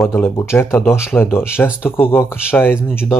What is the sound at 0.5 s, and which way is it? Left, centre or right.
Speech, left.